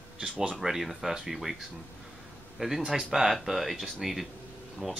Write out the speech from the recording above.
Just wasn't ready in the first few weeks, and it didn't taste bad, but it just needed more